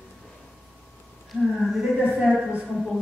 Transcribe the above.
The data set was composed.